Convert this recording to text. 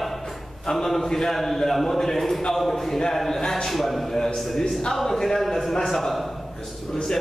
اما من خلال modeling أو من خلال actual studies أو من خلال ما سبق.